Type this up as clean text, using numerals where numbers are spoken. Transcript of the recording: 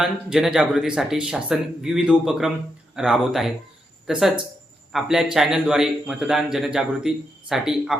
जनजागृतीसाठी शासन विविध उपक्रम राबवत आहेत. तसंच आपल्या चॅनलद्वारे मतदान जनजागृतीसाठी.